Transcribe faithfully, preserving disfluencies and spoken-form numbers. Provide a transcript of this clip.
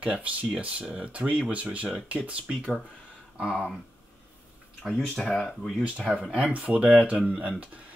K E F C S three, which was a kit speaker. Um, I used to have, we used to have an amp for that, and, and.